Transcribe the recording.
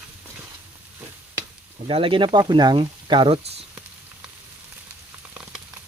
Maglalagay na po ako ng carrots.